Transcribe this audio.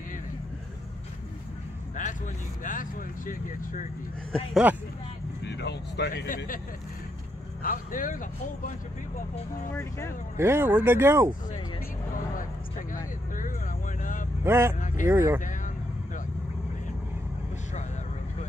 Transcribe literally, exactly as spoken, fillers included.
In it. That's when you. That's when shit gets tricky. You don't stay in it. I, there's a whole bunch of people. I pulled Where'd it go? Yeah, where'd they go? Six people. I was like, I gotta get through, and I went up. All right, and I came here we are. Down. They're like, man, let's try that real quick.